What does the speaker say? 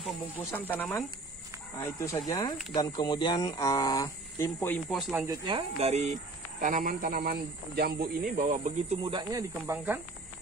Pembungkusan tanaman, nah itu saja. Dan kemudian info-info selanjutnya dari tanaman-tanaman jambu ini bahwa begitu mudahnya dikembangkan.